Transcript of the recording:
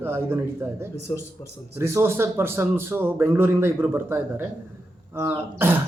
ಇದು ನಡೀತಾ ಇದೆ. Resource persons? Resource persons ಬೆಂಗಳೂರಿಂದ ಇಬ್ಬರು ಬರ್ತಾ ಇದ್ದಾರೆ.